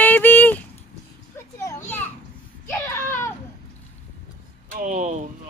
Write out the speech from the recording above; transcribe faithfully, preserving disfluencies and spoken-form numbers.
Baby? Put it. Yeah. Get up! Oh no.